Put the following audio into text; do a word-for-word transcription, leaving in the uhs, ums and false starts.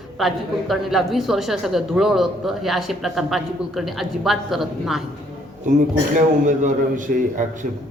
प्राची कुलकर्णीला वीस वर्ष सगळं धुळं ओळखतं. हे असे प्रकार प्राची कुलकर्णी अजिबात करत नाही. तुम्ही कुठल्या उमेदवाराविषयी आक्षेप?